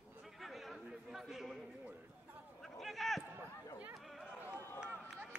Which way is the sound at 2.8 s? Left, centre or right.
Centre.